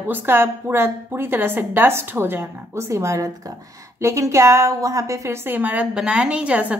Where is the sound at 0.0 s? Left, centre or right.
Right.